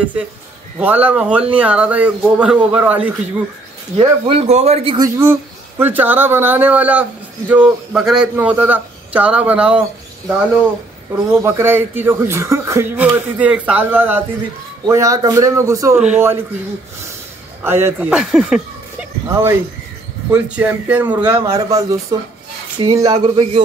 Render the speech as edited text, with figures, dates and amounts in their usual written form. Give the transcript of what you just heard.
जैसे वाला माहौल नहीं आ रहा था, ये गोबर गोबर वाली खुशबू, ये फुल गोबर की खुशबू, फुल चारा बनाने वाला जो बकरा ईद में होता था, चारा बनाओ डालो, और वो बकरा ईद की जो खुशबू होती थी एक साल बाद आती थी, वो यहाँ कमरे में घुसो और वो वाली खुशबू आ जाती है। हाँ भाई, फुल चैम्पियन मुर्गा है हमारे पास दोस्तों, 3 लाख रुपए की।